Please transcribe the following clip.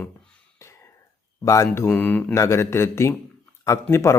ബാൻദുങ് നഗരത്തിലെത്തി. അഗ്നിപർവ്വതം.